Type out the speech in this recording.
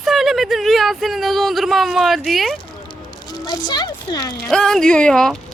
Söylemedin Rüya senin de dondurman var diye. Açar mısın anne? Aa, diyor ya.